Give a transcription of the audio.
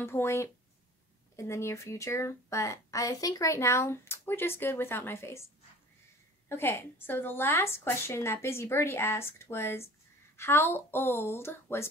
Point in the near future, but I think right now we're just good without my face. Okay, so the last question that Busy Birdie asked was, how old was